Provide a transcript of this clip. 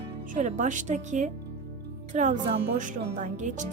Şöyle baştaki trabzan boşluğundan geçtim.